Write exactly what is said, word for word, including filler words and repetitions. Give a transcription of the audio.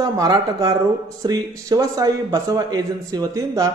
ಮಾರಾಟಗಾರರು ಶ್ರೀ ಶಿವಸಾಯಿ ಬಸವ ಏಜೆನ್ಸಿ ವತಿಯಿಂದ.